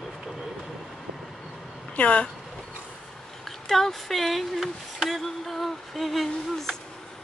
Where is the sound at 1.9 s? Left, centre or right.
Left.